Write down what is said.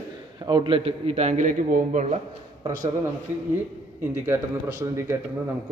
Outlet ഈ ടാങ്കിലേക്ക് പോകുമ്പോഴുള്ള pressure നമുക്ക് ഈ ഇൻഡിക്കേറ്ററിന്, പ്രഷർ ഇൻഡിക്കേറ്ററിന് നമുക്ക്.